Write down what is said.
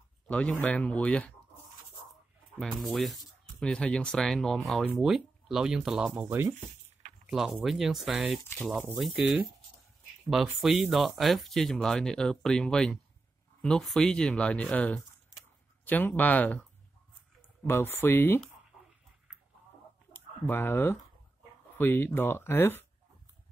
ឥឡូវយើងបានមួយ បានមួយ មានន័យថាយើងស្រែនាំឲ្យមួយ។ ឥឡូវយើងត្រឡប់មកវិញ ត្រឡប់មកវិញ យើងស្រែត្រឡប់មកវិញ គឺបើ phi ដក f ជាចម្លើយនៃ e' វិញ នោះ phi ជាចម្លើយនៃ e។ អញ្ចឹងបើ phi ដក f។